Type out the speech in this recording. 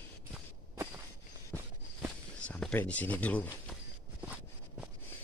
Sampai di sini dulu.